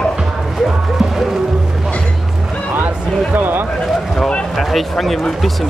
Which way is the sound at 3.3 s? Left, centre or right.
Right.